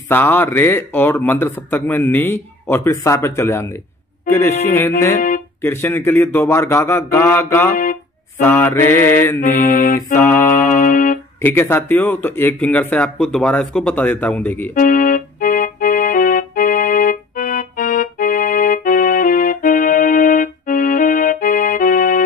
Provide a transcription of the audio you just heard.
सा रे और मंद्र सप्तक में नी और फिर सा पे चले जाएंगे। कृष्ण, कृष्ण के लिए दो बार गा गा गा गा सा रे नी सा। ठीक है साथियों, तो एक फिंगर से आपको दोबारा इसको बता देता हूं, देखिए।